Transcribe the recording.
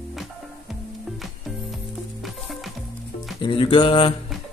Ini juga.